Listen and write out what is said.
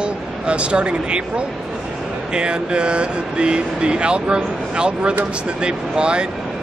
Starting in April, and the algorithms that they provide.